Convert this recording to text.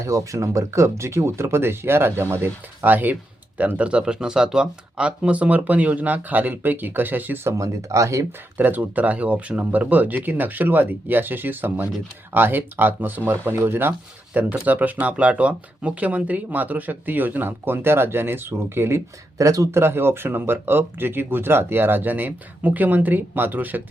आहे option number क, जे की उत्तर प्रदेश या राज्यामध्ये आहे. त्यानंतरचा प्रश्न सातवा, आत्मसमर्पण योजना खालीलपैकी कशाशी संबंधित आहे? तर याचं उत्तर आहे ऑप्शन नंबर ब, जे की नक्षलवादी याच्याशी संबंधित आहे आत्मसमर्पण योजना. त्यानंतरचा प्रश्न आपला आठवा, मुख्यमंत्री मातृशक्ती योजना कोणत्या राज्याने सुरू केली? तर याचं उत्तर आहे ऑप्शन नंबर अ, जे की गुजरात या राज्याने मुख्यमंत्री मातृशक्ती.